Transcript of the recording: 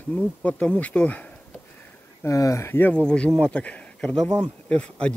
Ну, потому что я вывожу маток Кордован F1.